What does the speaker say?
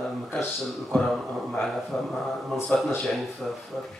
ما كانش الكره معنا، فما نصفتناش يعني.